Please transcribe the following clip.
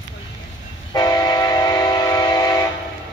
(no speech)